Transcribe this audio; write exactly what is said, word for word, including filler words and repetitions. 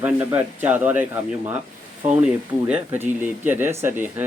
ပတ်နှစ်ပတ်ကြာသွားတဲ့အခါမျိုးမှာဖုန်းတွေပူတယ်ဘက်ထရီလေပြတ်တယ်စက်တွေ hang။